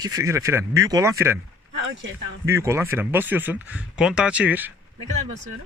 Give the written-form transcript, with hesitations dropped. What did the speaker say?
Fren. Büyük olan fren. Ha, okey, tamam. Büyük olan fren. Basıyorsun. Kontağı çevir. Ne kadar basıyorum?